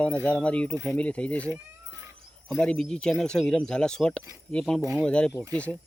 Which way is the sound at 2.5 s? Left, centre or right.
Centre.